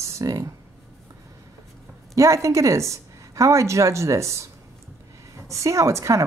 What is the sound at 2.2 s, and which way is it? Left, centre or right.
Speech, right.